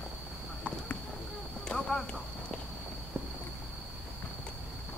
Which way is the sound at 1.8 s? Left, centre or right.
Centre.